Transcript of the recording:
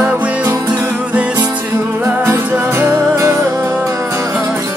Will do this till I die.